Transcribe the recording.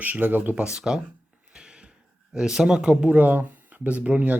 Przylegał do paska. Sama kabura bez broni, jak